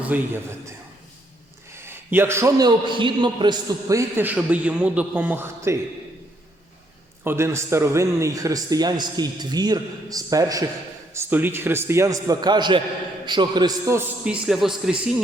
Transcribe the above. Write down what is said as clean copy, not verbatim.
Виявити. Якщо необхідно, приступити, щоб йому допомогти. Один старовинний християнський твір з перших століть християнства каже, що Христос після Воскресіння